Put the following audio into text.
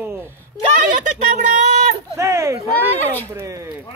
¡Cállate, cabrón! 6, arriba, hombre.